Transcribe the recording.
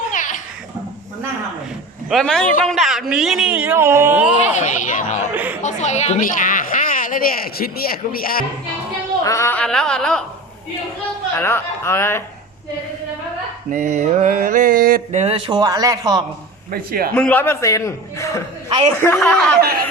มันนั่งทำอะไร เฮ้ยไม่ต้องดาบนี้นี่โอ้โห เขาสวย กูมี R5 แล้วเนี่ยชิ้นเนี้ยกูมี R เอาอ่านแล้วอ่านแล้วอ่านแล้วเอาเลย นี่เวเลสเดี๋ยวจะโชว์แรกทอง ไม่เชื่อ มึง100% ไอ้